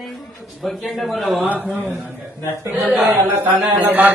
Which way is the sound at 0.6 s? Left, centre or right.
Centre.